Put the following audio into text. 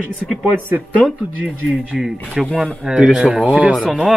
Isso aqui pode ser tanto de alguma trilha sonora.